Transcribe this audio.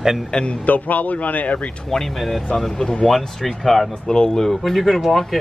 And they'll probably run it every 20 minutes on this, with one streetcar in this little loop. When you could walk it.